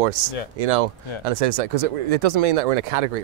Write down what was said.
You know, and it says that because it doesn't mean that we're in a category.